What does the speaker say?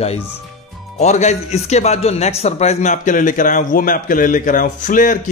Guys. और guys इसके बाद जो नेक्स्ट सरप्राइज मैं आपके लिए लेकर आया हूं वो मैं आपके लिए लेकर आया हूं फ्लेयर की।